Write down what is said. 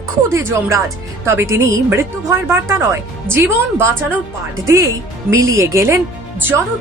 খুদে যমরাজ। তবে তিনি মৃত্যু ভয়ের বার্তা নয়, জীবন বাঁচানোর পাঠ দিয়েই মিলিয়ে গেলেন।